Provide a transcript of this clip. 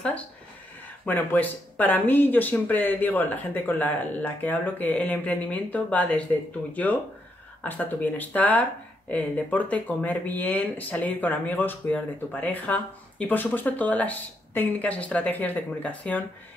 Bueno, pues para mí yo siempre digo a la gente con la que hablo que el emprendimiento va desde tu yo hasta tu bienestar, el deporte, comer bien, salir con amigos, cuidar de tu pareja y por supuesto todas las técnicas, estrategias de comunicación.